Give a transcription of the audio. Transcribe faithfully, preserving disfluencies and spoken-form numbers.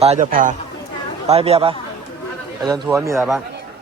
ไปจะพา ไปเบียร์ไป ไปเดินทัวร์มีอะไรบ้าง